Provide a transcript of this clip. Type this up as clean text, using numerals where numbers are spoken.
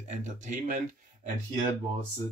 Entertainment, and here it was.